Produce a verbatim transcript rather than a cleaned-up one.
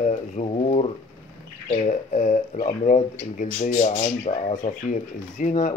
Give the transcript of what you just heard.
ظهور الأمراض الجلدية عند عصافير الزينة.